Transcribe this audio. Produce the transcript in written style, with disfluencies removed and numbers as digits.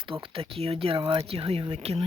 Листок такий, одірвати його і викинути.